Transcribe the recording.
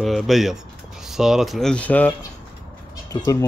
بيض، صارت الأنثى تكون.